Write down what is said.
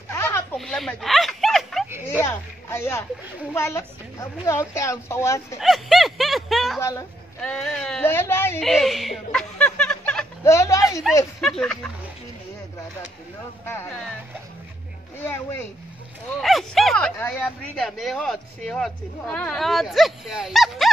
Ahapụla m gị. Iya, aya, ngwala, abụghị ọfịa mfọwasị. Ngwala. Leelu anyị na-ebido. Leelu anyị na-ebido gị na ihe gradat n'ofe anyị. Iya, wee. Oh, it's hot. Aya, bring am, e hot, e hot, e hot. Hot. Yeah.